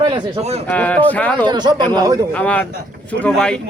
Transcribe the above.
শাহ আলম এবং আমার ছোট ভাই।